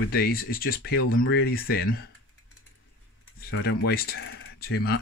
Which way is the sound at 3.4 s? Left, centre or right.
Left.